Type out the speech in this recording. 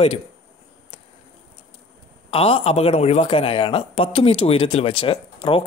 വരും. ആ അപകടം ഒഴിവാക്കാനായാണ് 10 മീറ്റർ ഉയരത്തിൽ വെച്ച് റോക്ക്.